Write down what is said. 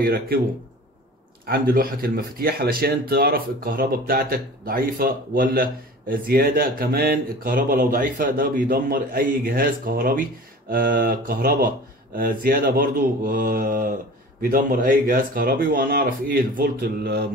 يركبه عند لوحة المفاتيح علشان تعرف الكهرباء بتاعتك ضعيفة ولا زيادة. كمان الكهرباء لو ضعيفة ده بيدمر أي جهاز كهربي، كهرباء زيادة برضو بيدمر أي جهاز كهربي. وهنعرف إيه الفولت.